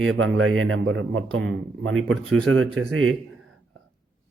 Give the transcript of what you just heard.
ఏ బంగ్లా, ఏ number మొత్తం మనం ఇప్పుడు చూసేది వచ్చేసి.